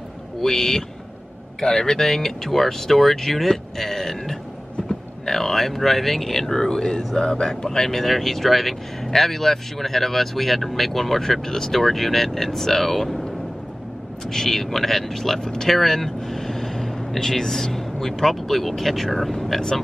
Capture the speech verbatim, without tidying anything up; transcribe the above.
We got everything to our storage unit, and now I'm driving. Andrew is uh, back behind me there. He's driving. Abby left. She went ahead of us. We had to make one more trip to the storage unit, and so she went ahead and just left with Taryn. And she's, we probably will catch her at some